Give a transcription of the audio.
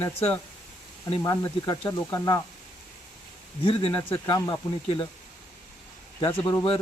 आणि मान नदीकाठच्या लोकांना धीर देण्याचं काम बापूंनी केलं. त्याचबरोबर.